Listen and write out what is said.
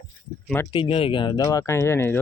મટતી જ નથી કે દવા કાંઈ છે નહીં.